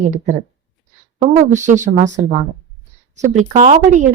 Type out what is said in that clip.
எடுக்கிறது ரொம்ப விசேஷமா சொல்லுவாங்க. ஸோ இப்படி காவடி.